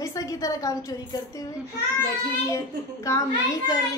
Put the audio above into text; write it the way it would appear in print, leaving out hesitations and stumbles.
हमेशा की तरह काम चोरी करते हुए बैठी हुई है, काम नहीं कर रही।